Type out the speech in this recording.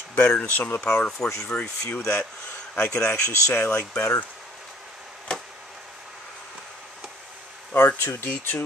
Better than some of the Power of the Force. There's very few that I could actually say I like better. R2-D2.